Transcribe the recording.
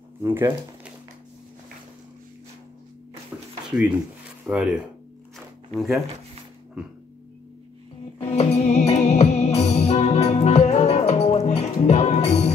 Okay. Sweden, right here. Okay.